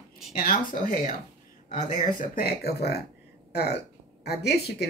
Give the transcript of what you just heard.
And I also have, there's a pack of, I guess you can